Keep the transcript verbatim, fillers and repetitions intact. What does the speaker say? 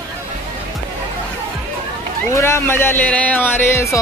पूरा मजा ले रहे हैं हमारे।